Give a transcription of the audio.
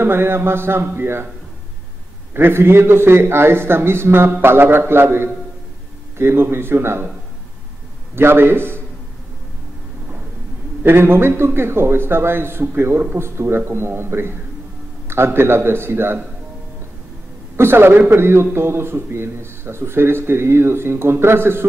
Manera más amplia, refiriéndose a esta misma palabra clave que hemos mencionado. ¿Ya ves? En el momento en que Job estaba en su peor postura como hombre, ante la adversidad, pues al haber perdido todos sus bienes, a sus seres queridos y encontrarse